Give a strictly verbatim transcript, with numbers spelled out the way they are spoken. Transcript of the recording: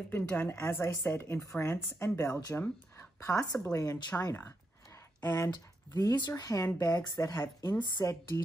Been done, as I said, in France and Belgium, possibly in China. And these are handbags that have inset